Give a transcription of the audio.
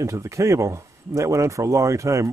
into the cable. And that went on for a long time.